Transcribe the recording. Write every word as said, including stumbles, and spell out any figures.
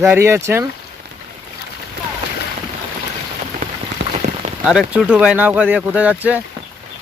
দাঁড়িয়ে আছেন। আরেক ছোট ভাই নৌকা দিয়ে কোথায় যাচ্ছে?